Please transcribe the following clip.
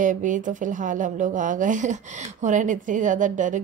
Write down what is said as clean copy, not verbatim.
अभी तो फ़िलहाल हम लोग आ गए। हुरैन इतनी ज़्यादा डर।